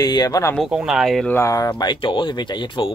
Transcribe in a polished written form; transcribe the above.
Thì bác nào mua con này là 7 chỗ thì về chạy dịch vụ.